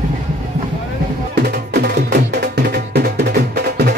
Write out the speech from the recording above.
(no speech)